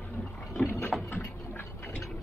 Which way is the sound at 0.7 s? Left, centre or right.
Left.